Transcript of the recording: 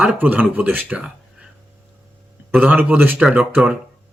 প্রধান উপদেষ্টা ডক্টর।